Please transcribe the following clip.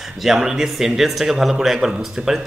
যে আমরা যদি সেন্টেন্সটাকে ভালো করে একবার বুঝতে পারি।